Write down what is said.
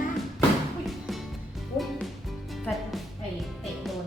อุ๊ย แฟตไอเตะโดน